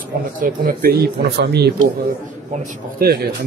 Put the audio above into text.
Pour notre pays, pour nos familles, pour nos supporters.